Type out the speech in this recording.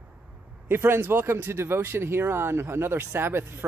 Hey friends, welcome to Devotion here on another Sabbath.